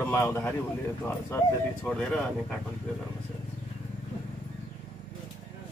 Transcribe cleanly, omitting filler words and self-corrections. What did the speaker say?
आउँदाखेरि उसले घर सर त्यति छोडिदिएर अनि काठमाडौँतिर गएर बसेको।